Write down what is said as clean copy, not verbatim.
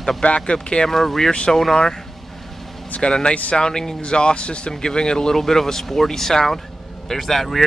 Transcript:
The backup camera, rear sonar. It's got a nice sounding exhaust system, giving it a little bit of a sporty sound. There's that rear